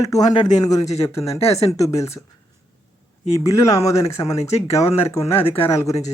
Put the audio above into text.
200 దేని గురించి చెప్తుందంటే assigned to bills, ఈ బిల్లుల ఆమోదానికి సంబంధించి గవర్నర్కి ఉన్న అధికారాల గురించి.